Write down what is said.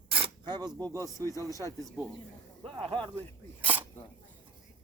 Хай вас Бог благословить, залишайтесь з Богом. Да, гарний спіч. Да.